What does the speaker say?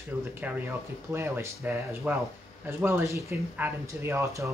Through the karaoke playlist there as well as you can add them to the auto